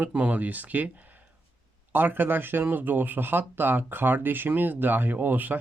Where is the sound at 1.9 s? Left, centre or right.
Right.